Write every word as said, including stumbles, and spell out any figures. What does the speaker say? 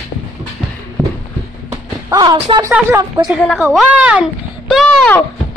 Oh, stop, stop, stop. Kasi na ko. One, two,